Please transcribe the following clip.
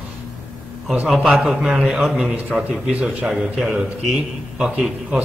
Az apátok mellé adminisztratív bizottságot jelölt ki, akik az.